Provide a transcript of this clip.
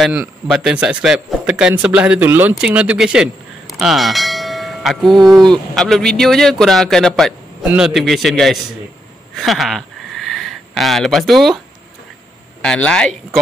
Button subscribe, tekan sebelah dia tu lonceng notification. Aku upload video je, korang akan dapat notification guys. Lepas tu like,